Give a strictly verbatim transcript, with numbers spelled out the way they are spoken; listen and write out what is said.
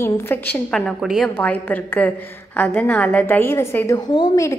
Infection பண்ணக்கூடிய வாய்ப்பு இருக்குது. அதனால் தயவு செய்து ஹோம்மேடு.